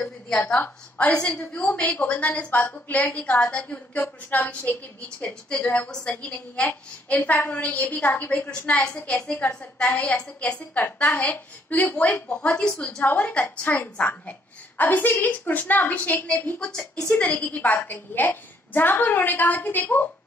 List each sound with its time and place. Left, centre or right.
0.6 s a woman's voice: left
13.0 s a woman's voice: left
16.5 s a woman's voice: centre
17.1 s a woman's voice: left